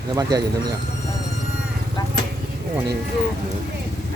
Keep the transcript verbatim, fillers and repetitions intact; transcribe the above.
แล้วบ้านแกอยู่ตรงนี้เหรอ โอ้นี่หมู